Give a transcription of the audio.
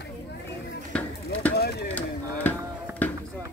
No fallen.